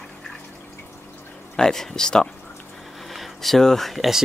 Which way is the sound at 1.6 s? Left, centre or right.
Centre.